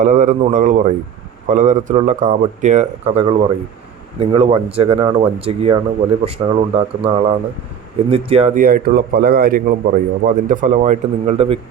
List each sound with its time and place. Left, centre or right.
0.0 s a man's voice: right